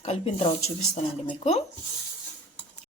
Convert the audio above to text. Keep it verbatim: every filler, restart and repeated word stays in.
కలిపిన తర్వాత చూపిస్తానండి మీకు.